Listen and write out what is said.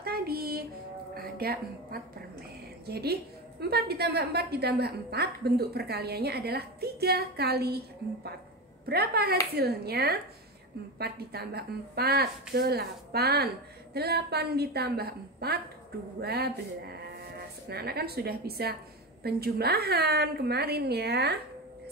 Tadi ada 4 permen. Jadi 4 ditambah 4 ditambah 4, bentuk perkaliannya adalah 3 kali 4. Berapa hasilnya? 4 ditambah 4, 8. 8 ditambah 4, 12. Anak-anak kan sudah bisa penjumlahan kemarin ya.